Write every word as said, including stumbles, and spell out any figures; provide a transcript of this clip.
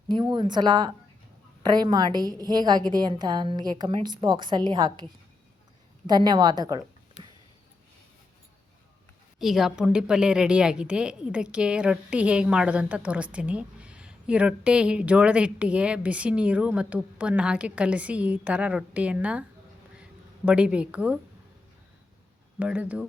ನೀವು ಒಂದು ಸಲ ಟ್ರೈ ಮಾಡಿ ಹೇಗಾಗಿದೆ ಅಂತ ನನಗೆ ಕಮೆಂಟ್ಸ್ ಬಾಕ್ಸಲ್ಲಿ ಹಾಕಿ. ಧನ್ಯವಾದಗಳು. ಈಗ ಪುಂಡಿ ಪಲ್ಯ ರೆಡಿಯಾಗಿದೆ. ಇದಕ್ಕೆ ರೊಟ್ಟಿ ಹೇಗೆ ಮಾಡೋದಂತ ತೋರಿಸ್ತೀನಿ. ಈ ರೊಟ್ಟಿ ಜೋಳದ ಹಿಟ್ಟಿಗೆ ಬಿಸಿ ನೀರು ಮತ್ತು ಉಪ್ಪನ್ನು ಹಾಕಿ ಕಲಸಿ ಈ ಥರ ರೊಟ್ಟಿಯನ್ನು ಬಡಿಬೇಕು. ಬಡಿದು.